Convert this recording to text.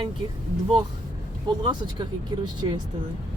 Двох полосочках, які розчистили.